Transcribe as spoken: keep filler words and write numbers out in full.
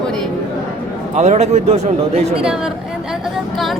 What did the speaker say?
പോരെ? അവരോടൊക്കെ വിദ്വേഷമുണ്ടോ, ദേഷ്യമുണ്ടോ? എന്തിനാ അവർ അത് കാണിച്ചു.